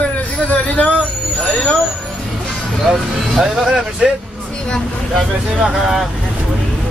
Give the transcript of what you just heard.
Avelino, Avelino. Ahí baja la Merced. Sí, baja. La Merced baja.